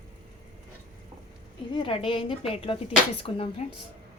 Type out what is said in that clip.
ఇది రెడీ అయింది, ప్లేట్లోకి తీసేసుకుందాం ఫ్రెండ్స్.